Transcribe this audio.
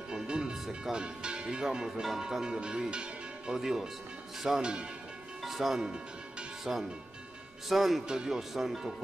Con dulce canto, digamos levantando el grito: oh Dios, santo, santo, santo, santo Dios, santo.